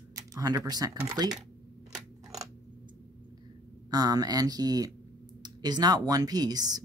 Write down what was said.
100% complete. And he is not one piece,